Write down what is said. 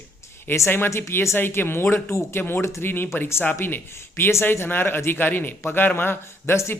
એસઆઈમાંથી PSI કે mode 2 કે mode 3ની પરીક્ષા આપીને પીએસઆઈ થનાર અધિકારીને પગારમાં 10થી